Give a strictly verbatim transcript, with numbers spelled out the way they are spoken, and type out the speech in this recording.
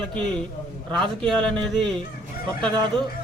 వాళ్ళకి రాజకీయాలు అనేది కొత్త కాదు.